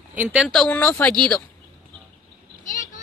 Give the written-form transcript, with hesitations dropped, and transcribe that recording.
Intento uno fallido.